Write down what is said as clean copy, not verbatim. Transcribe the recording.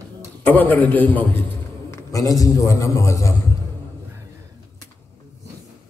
Apva ngaredjei maulidi. Mana zindji wanama wazamba.